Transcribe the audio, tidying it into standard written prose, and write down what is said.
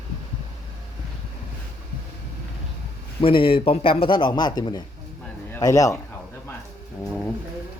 มื้อนี้ปอมแปมบ่ทันออกมาติมื้อนี้ มาแล้ว ไปแล้ว กินข้าวแล้วมา อ๋อ